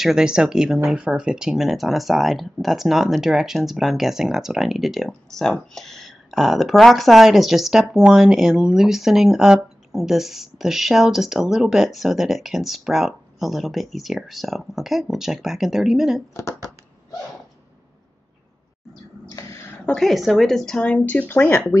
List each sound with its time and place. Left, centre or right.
0.0 s speech: centre
19.2 s a sound: left
20.0 s speech: centre; by 21.7 s left